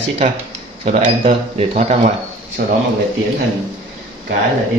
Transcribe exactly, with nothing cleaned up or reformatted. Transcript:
Exit thôi, sau đó enter để thoát ra ngoài. Sau đó mọi người tiến hành cái là.